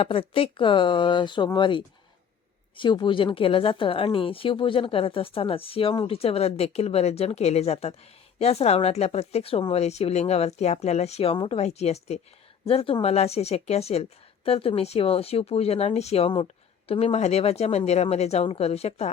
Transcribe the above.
प्रत्येक सोमवारी शिवपूजन केलं जातं आणि शिवपूजन करत असतानाच शिवामुठीचं व्रत देखील बरेच जण केले जातात. या श्रावणातल्या प्रत्येक सोमवारी शिवलिंगावरती आपल्याला शिवामूठ व्हायची असते. जर तुम्हाला असे शक्य असेल तर तुम्ही शिवपूजन आणि शिवामूठ तुम्ही महादेवाच्या मंदिरामध्ये जाऊन करू शकता.